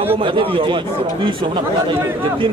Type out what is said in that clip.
Ate biche bishop na.